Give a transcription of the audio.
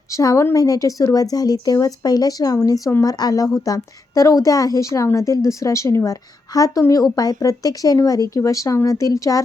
श्रावण महिन्याची सुरुवात झाली तेव्हाच पहिला श्रावणी सोमवार आला होता. तर उद्या आहे श्रावणातील दुसरा शनिवार. हा तुम्ही उपाय प्रत्येक शनिवारी किंवा श्रावणातील 4.